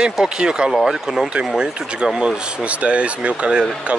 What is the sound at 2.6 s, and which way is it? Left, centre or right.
Speech, right.